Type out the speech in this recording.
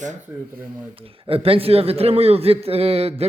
Пенсію отримуєте? Пенсію я витримую від.